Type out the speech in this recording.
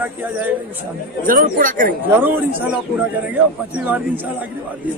किया जाएगा इंशाअल्लाह। जरूर पूरा करेंगे, जरूर इंशाअल्लाह पूरा करेंगे और पांचवी बार भी इंशाअल्लाह, अगली बार भी।